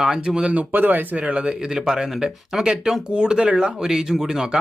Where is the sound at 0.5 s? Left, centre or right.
Right.